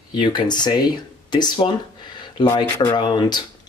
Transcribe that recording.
You can say this one, like around